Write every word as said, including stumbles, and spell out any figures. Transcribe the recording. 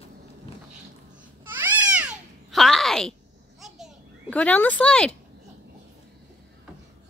Hi. Hi. Go down the slide.